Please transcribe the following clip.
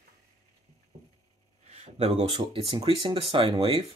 There we go. So it's increasing the sine wave.